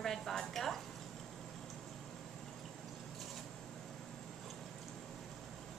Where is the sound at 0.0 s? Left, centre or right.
Centre.